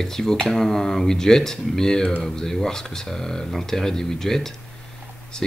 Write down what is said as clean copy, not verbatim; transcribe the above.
J'active aucun widget, mais vous allez voir ce que ça l'intérêt des widgets, c'est.